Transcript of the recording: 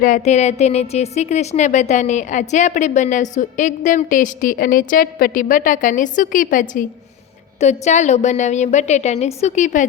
રાધે રાધેને જય શ્રી કૃષ્ણ બધાને. આજે આપણે બનાવશું એકદમ ટેસ્ટી અને ચટપટી બટાકાની સૂકી ભાજી. તો ચાલો બનાવીએ બટેટાની સૂકી ભાજી.